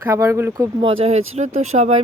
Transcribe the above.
খাবারগুলো খুব মজা হয়েছিল। তো সবাই।